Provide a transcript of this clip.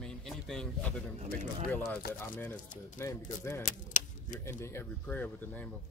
Mean anything other than making us realize that Amen is the name, because then you're ending every prayer with the name of